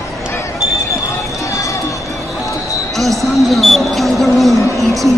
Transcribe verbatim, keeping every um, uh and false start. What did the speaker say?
Alessandro Calderon, E two.